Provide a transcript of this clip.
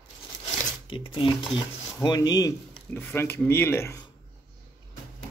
O que que tem aqui? Ronin, do Frank Miller.